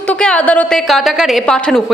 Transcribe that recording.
আদালতে কারাগারে পাঠানো।